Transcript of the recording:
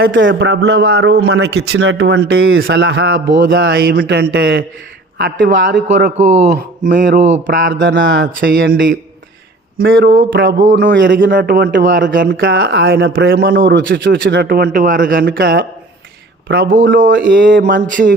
అయితే ప్రభుల వారు మనకిచ్చినటువంటి సలహా, బోధ ఏమిటంటే, అట్టి వారి కొరకు మీరు ప్రార్థన చేయండి. మీరు ప్రభువును ఎరిగినటువంటి వారు కనుక, ఆయన ప్రేమను రుచి చూచినటువంటి వారు కనుక, ప్రభువులో ఏ మంచి